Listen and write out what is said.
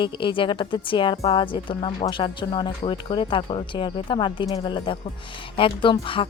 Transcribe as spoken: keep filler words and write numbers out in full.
এই জায়গাটাতে চেয়ার পাওয়া যেত না বসার জন্য, অনেক ওয়েট করে তারপরও চেয়ার পেতাম। আর দিনের বেলা দেখো একদম ফাঁকা।